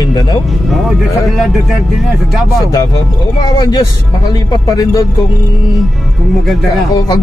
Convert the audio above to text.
Mindanao? Oo, doon sa kila Duterte na, sa Davao. Sa Davao. O maawa ang Diyos, makalipat pa rin doon kung Kung maganda na. Kung.